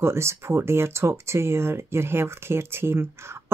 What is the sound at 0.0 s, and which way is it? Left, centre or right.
Speech, right.